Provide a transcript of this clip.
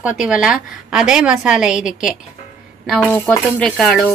ಹಾಕೋತೀವಲ್ಲ ಅದೇ ಮಸಾಲೆ ಇದಕ್ಕೆ ನಾವು ಕೊತ್ತಂಬರಿ ಕಾಳು.